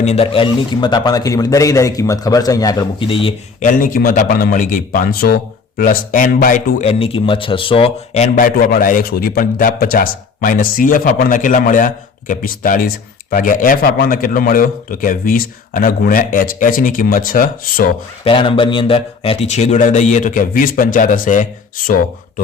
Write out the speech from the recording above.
અંદર એલની કિંમત આપણને કેટલી મળી? દરેક દરેક કિંમત ખબર છે, અહીંયા આગળ મૂકી દઈએ. એલની કિંમત આપણને મળી ગઈ 500 plus N by two, એનની કિંમત 600, N by two આપણે ડાયરેક્ટ શોધી પણ દીધા 50, માઇનસ સીએફ આપણને કેટલા મળ્યા? તો કે 45, ભાગ્યા એફ આપણને કેટલો મળ્યો? તો કે 20 અને ગુણ્યા એચ, એચની કિંમત છે 100. પહેલા નંબરની અંદર અહીંયાથી છેદ ઉડાડી દઈએ તો કે 20 પંચા થશે 100. તો.